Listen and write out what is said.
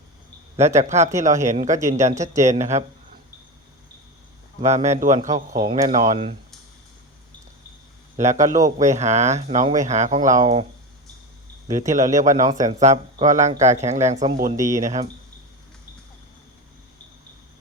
และจากภาพที่เราเห็นก็ยืนยันชัดเจนนะครับ ว่าแม่ด้วนเข้าโขงแน่นอน แล้วก็ลูกเวหาน้องเวหาของเรา หรือที่เราเรียกว่าน้องแสนทรัพย์ก็ร่างกายแข็งแรงสมบูรณ์ดีนะครับ